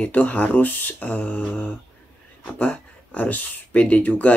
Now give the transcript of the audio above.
Itu harus harus pede juga.